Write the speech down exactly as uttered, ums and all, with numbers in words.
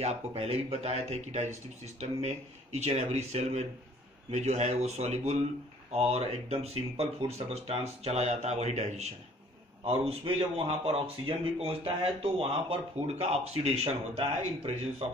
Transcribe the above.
आपको पहले भी बताए थे कि डाइजेस्टिव सिस्टम में each and every cell में में जो है वो सॉल्युबल और एकदम simple food substance चला जाता है, वही डाइजेशन है। और उसमें जब वहाँ पर ऑक्सीजन भी पहुँचता है तो वहाँ पर फूड का ऑक्सीडेशन होता है in presence of.